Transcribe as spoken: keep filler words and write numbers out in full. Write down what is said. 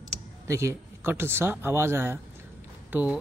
देखिए कट सा आवाज़ आया। तो।